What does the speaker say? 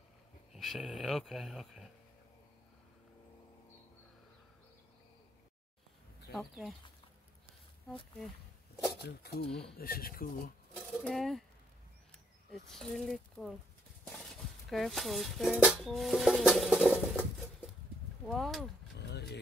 You see, okay. Okay. It's still cool. This is cool. Yeah. It's really cool. Careful, careful. Wow.